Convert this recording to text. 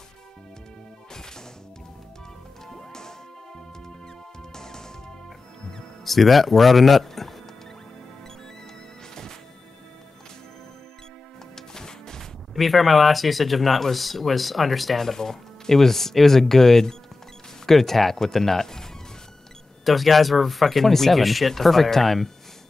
See that? We're out of nut. To be fair, my last usage of nut was understandable. It was a good attack with the nut. Those guys were fucking weak as 27. shit to fire. Perfect time.